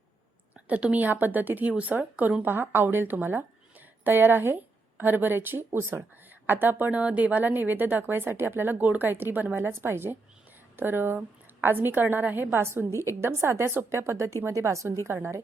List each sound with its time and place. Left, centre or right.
0.5 s a woman's voice: right
9.6 s a woman's voice: right
15.0 s speech: right